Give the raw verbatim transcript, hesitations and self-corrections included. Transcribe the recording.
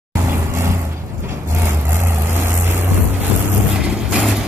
(no speech)